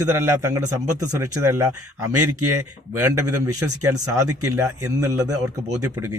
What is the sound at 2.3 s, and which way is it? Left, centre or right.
Speech, right.